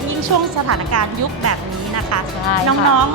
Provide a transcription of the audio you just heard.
ยิ่งช่วงสถานการณ์ยุคแบบนี้นะคะ ใช่ค่ะ น้องๆ